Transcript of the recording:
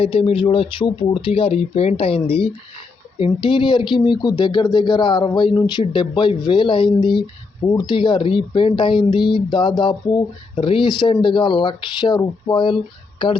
అయితే మీరు చూడొచ్చు, పూర్తిగా రీపెయింట్ అయింది. ఇంటీరియర్కి మీకు దగ్గర దగ్గర 60 నుంచి 70 వేలు అయింది. పూర్తిగా రీపెయింట్ అయింది. దాదాపు రీసెంట్గా 1,00,000 రూపాయలు ఖర్చు.